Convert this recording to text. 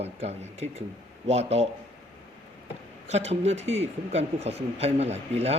ก่อนกล่าวอย่างเคร่งขรึมว่าต่อ ข้าทำหน้าที่คุ้มกันภูเขาสมุนไพรมาหลายปีแล้ว